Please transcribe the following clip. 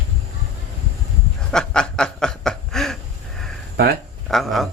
ไป เอาเอา